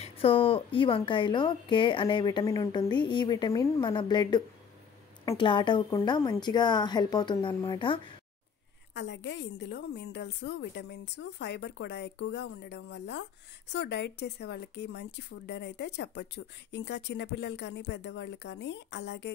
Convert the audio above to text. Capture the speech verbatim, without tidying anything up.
So ఈ వంకాయలో కే అనే vitamin ఉంటుంది. ఈ విటమిన్ మన బ్లడ్ క్లాట్ అవ్వకుండా మంచిగా హెల్ప్ అవుతుంది అనమాట. అలాగే ఇందులో minerals, vitamins, fibre కూడా ఎక్కువగా ఉండడం వల్ల సో డైట్ చేసే వాళ్ళకి మంచి ఫుడ్ అని అయితే చెప్పొచ్చు. ఇంకా చిన్నపిల్లలు కానీ పెద్దవాళ్ళు కానీ అలాగే.